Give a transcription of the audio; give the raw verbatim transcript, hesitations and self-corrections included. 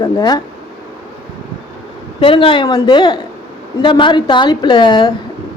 பெருங்காயம் வந்து இந்த மாதிரி தாளிப்பில்.